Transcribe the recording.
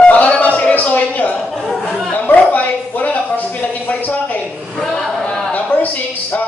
Baka naman seryosohin nyo, ah. Number 5, wala na, crush ko yung nag-invite sa akin. Number 6,